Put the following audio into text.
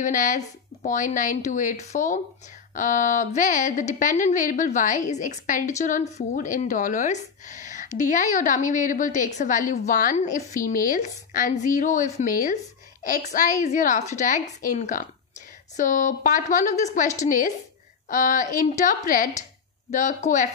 Given as 0.9284, where the dependent variable y is expenditure on food in dollars. Di or dummy variable takes a value 1 if females and 0 if males. Xi is your after-tax income. So part 1 of this question is interpret the coefficient.